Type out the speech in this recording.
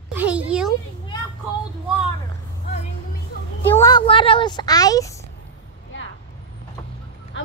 Hate you. We have cold water. Do you want water with ice? Yeah.